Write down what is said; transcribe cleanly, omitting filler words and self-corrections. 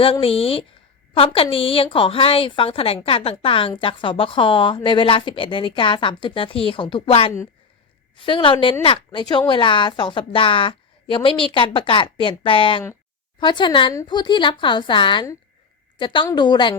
รื่องนี้ พร้อมกันนี้ยังขอให้ฟังแถลงการณ์ต่างๆ จากศบคในเวลา 11:30 น.ของทุกวัน ซึ่งเราเน้นหนักในช่วงเวลา 2 สัปดาห์ ยังไม่มีการประกาศเปลี่ยนแปลง เพราะฉะนั้นผู้ที่รับข่าวสาร จะต้องดูแหล่ง